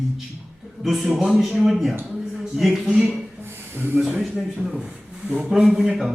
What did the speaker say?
До сьогоднішнього дня, які на сьогоднішній день всі на роботі. Крім Буняка.